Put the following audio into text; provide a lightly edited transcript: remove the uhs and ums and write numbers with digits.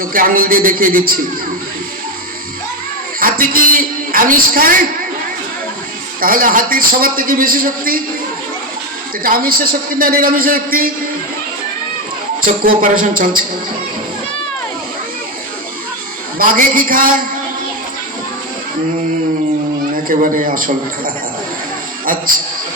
তোকে আঙুল দিয়ে দেখিয়ে দিচ্ছি। হাতি কি আমিষ খায়? তাহলে হাতির সবার থেকে বেশি শক্তি। এটা আমিষের শক্তি না নিরামিষের শক্তি? চক্ষু অপারেশন চলছে। বাঘে কি খায়? একেবারে আসল। আচ্ছা।